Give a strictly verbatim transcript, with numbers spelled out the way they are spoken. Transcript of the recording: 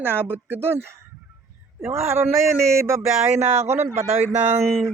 Naabot ko dun. Yung araw na yun eh, babiyahe na ako nun, patawid ng.